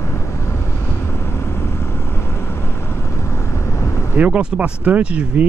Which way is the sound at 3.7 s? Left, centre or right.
Left.